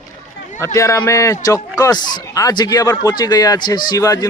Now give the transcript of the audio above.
અત્યારે અમે ચોક્કસ આ જગ્યા પર પહોંચી ગયા છે શિવાજી.